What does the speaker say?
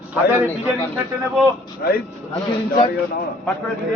হাতের বীজের ইনসার্টটা নেবো। পাট করে।